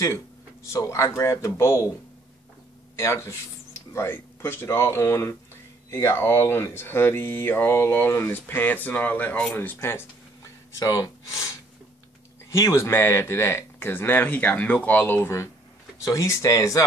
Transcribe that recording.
Too. So I grabbed the bowl and I just like pushed it all on him. He got all on his hoodie, all on his pants and all that, all on his pants. So he was mad after that because now he got milk all over him. So he stands up.